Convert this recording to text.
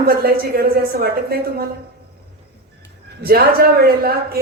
बदलायची गरज आहे असं वाटत नाही तुम्हाला? ज्या ज्या वेळेला.